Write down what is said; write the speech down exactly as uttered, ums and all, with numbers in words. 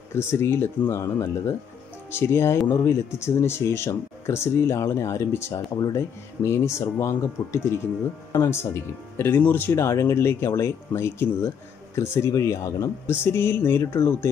ക്രിസരിയിൽ എത്തുന്നതാണ് നല്ലത്. ശരിയായ ഉണർവിലെത്തിച്ചതിന് ശേഷം ക്രിസരിയിൽ ആളനെ ആരംഭിച്ചാൽ അവളുടെ മേനി സർവാംഗം പൊട്ടിത്തെറിക്കുന്നത് കാണാൻ സാധിക്കും. രതിമൂർച്ചയുടെ ആഴങ്ങളിലേക്ക് അവളെ നയിക്കുന്നത് ക്രിസരി വഴിയാകണം. ക്രിസരിയിൽ നേരിട്ടുള്ള.